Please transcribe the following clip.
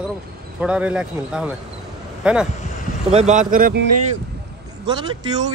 थोड़ा रिलैक्स मिलता हमें, है ना। तो भाई बात करें अपनी गौतम ट्यूब।